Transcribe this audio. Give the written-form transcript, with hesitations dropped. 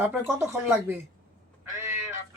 আপনার কতক্ষণ লাগবে? এই।